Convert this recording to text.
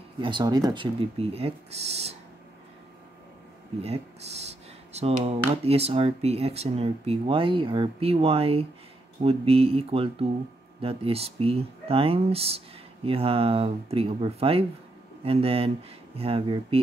Yeah, sorry, that should be px. Px. So what is our px and our py? Our py would be equal to, that is p times, you have 3 over 5, and then you have your.